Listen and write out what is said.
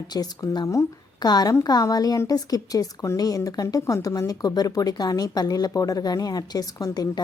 చేసుకుందాము. కారం కావాలి అంటే స్కిప్ చేసుకోండి, ఎందుకంటే కొంతమంది కొబ్బరి పొడి కానీ పల్లీల పౌడర్ కానీ యాడ్ చేసుకొని తింటారు.